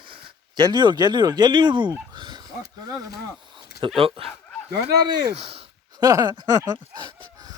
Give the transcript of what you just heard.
Geliyor, geliyor, geliyor. Bak dönerim ha. Dönerim.